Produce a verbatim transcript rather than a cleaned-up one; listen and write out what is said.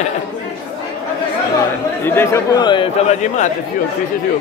É. E deixa pro Sobradinho mata esse jogo, fecha esse jogo.